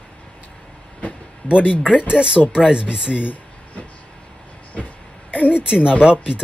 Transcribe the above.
But the greatest surprise be say anything about Peter.